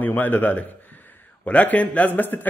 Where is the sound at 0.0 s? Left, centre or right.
Left.